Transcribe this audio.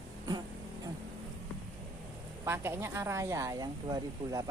Pakainya Araya yang 2018.